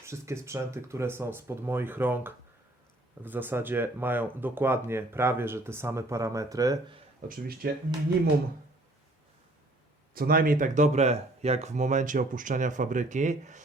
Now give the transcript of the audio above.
Wszystkie sprzęty, które są spod moich rąk, w zasadzie mają dokładnie prawie że te same parametry. Oczywiście minimum co najmniej tak dobre jak w momencie opuszczenia fabryki.